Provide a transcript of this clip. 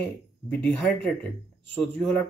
Be dehydrated. So you will have